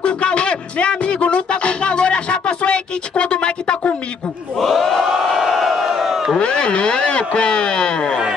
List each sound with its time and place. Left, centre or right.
0.0 s music: left
4.6 s crowd: centre
6.4 s a sound: left